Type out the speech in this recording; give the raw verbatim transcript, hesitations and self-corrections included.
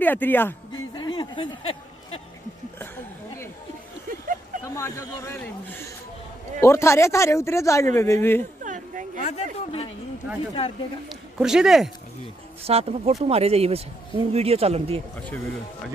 यात्रिया। और थारे थारे उतरे जाके बेबे भी। खुर्शीद साथ में फोटो मारे जाइए बस, वीडियो चलन दी। अच्छा वीडियो।